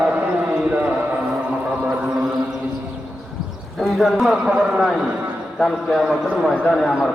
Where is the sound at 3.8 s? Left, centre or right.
Centre.